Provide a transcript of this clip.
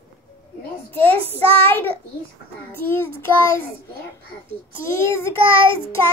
This side, these guys can.